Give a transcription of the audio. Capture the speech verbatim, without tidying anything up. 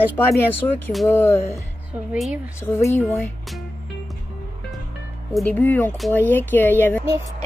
J'espère bien sûr qu'il va euh, Survivre. Survivre, ouais. Au début, on croyait qu'il y avait Mais.